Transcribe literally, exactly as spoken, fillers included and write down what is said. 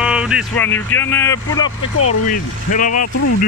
This one you can uh, pull up the car with. Eller vad tror du?